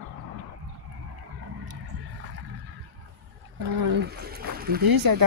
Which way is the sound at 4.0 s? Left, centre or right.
Centre.